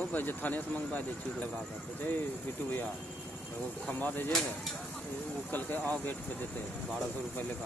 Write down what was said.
जे थाने से मंगवा दै छी। कहै छै बिट्टू भैया एगो खम्भा दीजिए ने, ओ कहलकै आओ गेट पे देते हैं, 1200 रुपये लेकर।